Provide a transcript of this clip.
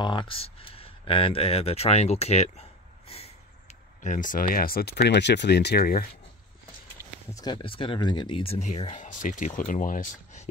Box and the triangle kit. And so yeah, so that's pretty much it for the interior. It's got everything it needs in here, safety equipment wise.